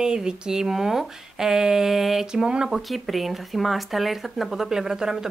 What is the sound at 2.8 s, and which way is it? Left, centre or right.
Speech, centre.